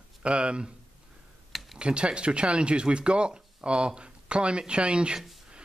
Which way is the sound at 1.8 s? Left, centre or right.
Right.